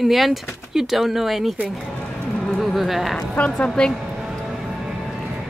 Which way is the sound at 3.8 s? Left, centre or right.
Centre.